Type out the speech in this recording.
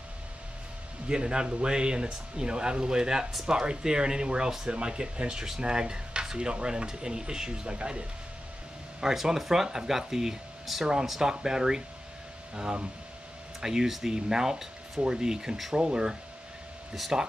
Getting it out of the way, and it's, you know, out of the way of that spot right there and anywhere else that it might get pinched or snagged, so you don't run into any issues like I did. All right, so on the front, I've got the Surron stock battery. I use the mount for the controller, the stock